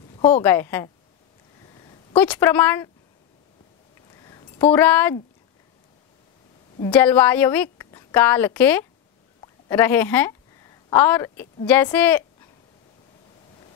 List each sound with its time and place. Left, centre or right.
0.4 s a woman's voice: centre
2.1 s a woman's voice: centre
4.2 s a sound: centre
4.7 s speech: centre
6.8 s a woman's voice: centre